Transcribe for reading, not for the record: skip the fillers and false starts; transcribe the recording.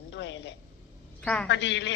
ด้วยแหละ ค่ะ พอดีเล